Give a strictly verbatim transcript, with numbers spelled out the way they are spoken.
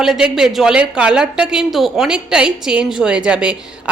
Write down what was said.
তাহলে দেখবে জলের কালারটা কিন্তু অনেকটাই চেঞ্জ হয়ে যাবে।